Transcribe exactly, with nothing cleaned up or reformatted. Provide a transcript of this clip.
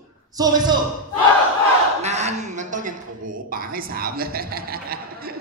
สู้ไม่สู้ นั่นมันต้องอย่างโอ้โหป๋าให้สามเลย